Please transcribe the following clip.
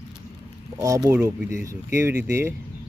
આબો રોપી દઈશું. કેવી રીતે?